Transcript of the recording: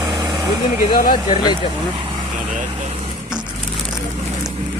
ಮುಂದಿನ ಇದೆಲ್ಲ ಜರ್ನಿ ಐತೆ.